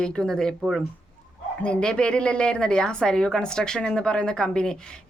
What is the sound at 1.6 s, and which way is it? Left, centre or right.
A woman's voice, centre.